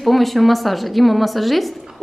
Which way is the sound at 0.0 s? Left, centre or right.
Centre.